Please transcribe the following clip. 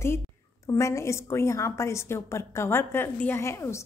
थी। तो मैंने इसको यहाँ पर इसके ऊपर कवर कर दिया है। उस।